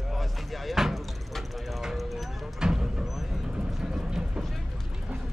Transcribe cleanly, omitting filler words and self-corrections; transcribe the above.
Rester derrière.